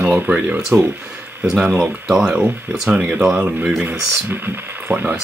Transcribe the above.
Analog radio at all. There's an analog dial. You're turning a dial and moving this quite nice.